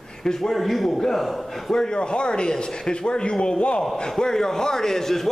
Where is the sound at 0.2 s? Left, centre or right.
Centre.